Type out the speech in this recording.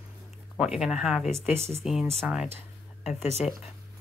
What you're going to have is this is the inside of the zip.